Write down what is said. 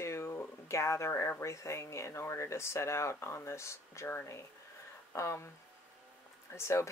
To gather everything in order to set out on this journey. So.